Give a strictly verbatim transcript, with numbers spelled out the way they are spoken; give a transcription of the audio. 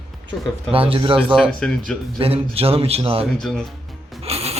Çok hafiften daha. Bence biraz daha Senin, senin, can- benim canım için abi. Senin canın.